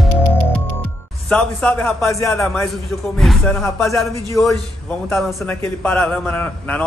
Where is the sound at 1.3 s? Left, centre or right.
Centre.